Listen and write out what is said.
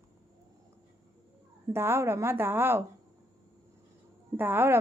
দাও রমা, দাও দাও।